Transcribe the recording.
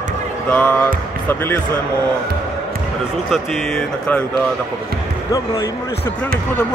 Da stabilizujemo rezultat i na kraju da pobedimo. Dobro, imali ste priliku da